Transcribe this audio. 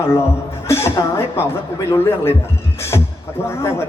เอาเหรอ ตายเป่าซะกูไม่รู้เรื่องเลยนะ ขอโทษนะไต้หวัน